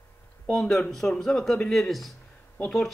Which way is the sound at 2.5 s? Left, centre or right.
Centre.